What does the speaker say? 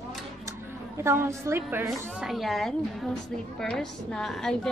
Itong slippers, ayan, yung slippers na I